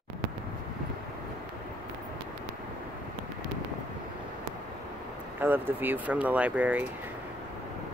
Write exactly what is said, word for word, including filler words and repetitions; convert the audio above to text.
I love the view from the library.